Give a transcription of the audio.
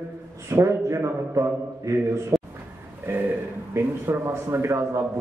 Sol cenahından Benim sorum aslında biraz daha bu.